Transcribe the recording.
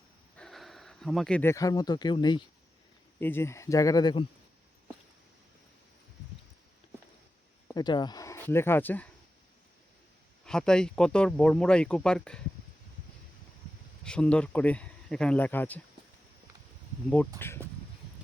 আমাকে দেখার মতো কেউ নেই। এই যে জায়গাটা দেখুন, এটা লেখা আছে হাতাই কতর বড়মুড়া ইকো পার্ক, সুন্দর করে এখানে লেখা আছে বোট।